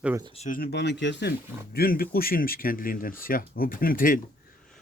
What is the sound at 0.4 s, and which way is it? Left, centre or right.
Speech, left.